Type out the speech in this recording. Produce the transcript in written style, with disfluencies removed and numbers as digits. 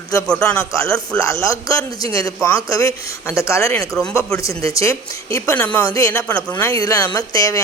தான் போட்டோம். ஆனால் கலர்ஃபுல் அழகாக இருந்துச்சுங்க. இது பார்க்கவே அந்த கலர் எனக்கு ரொம்ப பிடிச்சிருந்துச்சு. இப்போ நம்ம வந்து என்ன பண்ண போறோம்னா, இதில் நம்ம தேவையான